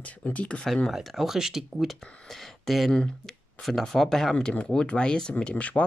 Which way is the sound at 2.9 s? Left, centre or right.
Centre.